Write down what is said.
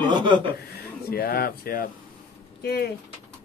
Siap, siap. Oke.